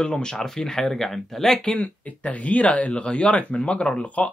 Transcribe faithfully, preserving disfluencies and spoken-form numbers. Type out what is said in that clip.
مش عارفين هيرجع إمتى. لكن التغييره اللي غيرت من مجرى اللقاء.